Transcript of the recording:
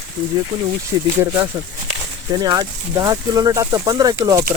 जे कोणी ऊस शेती करत असेल त्याने आज 10 किलो न टाकता 15 किलो वापरा.